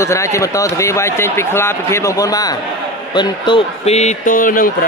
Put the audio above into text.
ស្សនាជាបន្តសវីវាយចេញពីខ្លាពិឃាតបងប្អូនបាទពិន្ទុ2ទល់នឹង